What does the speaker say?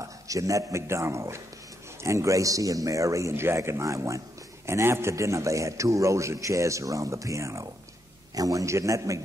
Jeanette MacDonald. And Gracie and Mary and Jack and I went. And after dinner, they had two rows of chairs around the piano. And when Jeanette